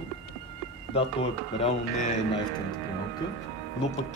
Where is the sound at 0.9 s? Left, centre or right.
Left.